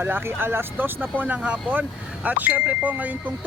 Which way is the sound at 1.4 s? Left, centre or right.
Right.